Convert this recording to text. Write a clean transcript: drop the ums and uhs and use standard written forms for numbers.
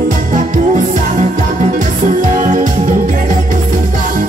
Takusan, takut kesulan.